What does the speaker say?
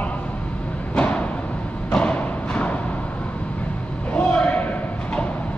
Point.